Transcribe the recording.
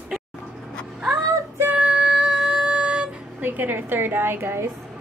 All done! Look at her third eye, guys.